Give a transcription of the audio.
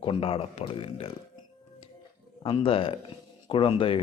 கொண்டாடப்படுகின்றது. அந்த குழந்தை.